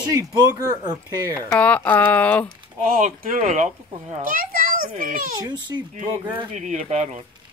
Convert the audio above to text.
Juicy booger or pear? Uh-oh. Oh, dude. Hey. Juicy booger. You need to eat a bad one.